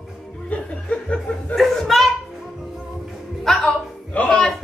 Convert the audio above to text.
This is my. Uh-oh. Uh-oh.